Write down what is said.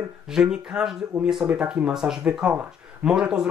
że nie każdy umie sobie taki masaż wykonać. Może to